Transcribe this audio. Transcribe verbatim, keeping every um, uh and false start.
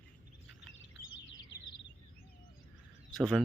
So friends.